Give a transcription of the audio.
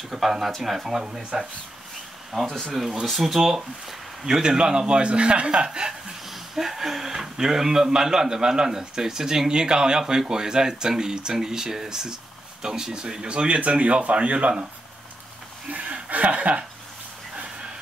就可以把它拿进来放在屋内晒。然后这是我的书桌，有点乱哦，不好意思，有点蛮乱的，蛮乱的。对，最近因为刚好要回国，也在整理整理一些东西，所以有时候越整理后反而越乱了。哈哈。